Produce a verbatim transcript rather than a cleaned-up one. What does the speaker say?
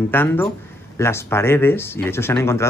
Pintando las paredes, y de hecho se han encontrado